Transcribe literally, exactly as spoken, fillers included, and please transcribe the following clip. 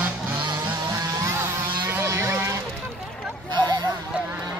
Is he really trying to come back up?